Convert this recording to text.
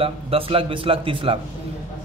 10 lakh, 20 lakh, 30 lakh.